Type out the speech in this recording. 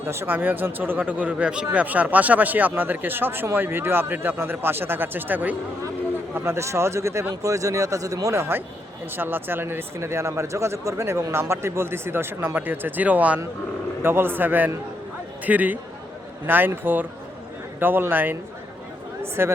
দর্শক, আমি একজন ছোটোখাটো গরুর ব্যবসায়িক, ব্যবসার পাশাপাশি আপনাদেরকে সব সময় ভিডিও আপডেট দিয়ে আপনাদের পাশে থাকার চেষ্টা করি। আপনাদের সহযোগিতা এবং প্রয়োজনীয়তা যদি মনে হয়, ইনশাল্লাহ চ্যানেলের স্ক্রিনে দেওয়া নাম্বারে যোগাযোগ করবেন। এবং নাম্বারটি বলতেছি দর্শক, নাম্বারটি হচ্ছে 017739499 7।